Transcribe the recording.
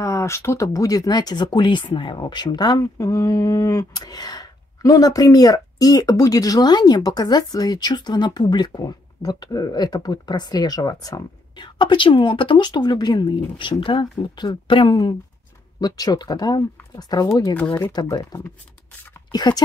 Что-то будет, знаете, закулисное, в общем, да. Ну, например, и будет желание показать свои чувства на публику. Вот это будет прослеживаться. А почему? Потому что влюблены, в общем, да. Вот прям вот четко, да, астрология говорит об этом. И хотя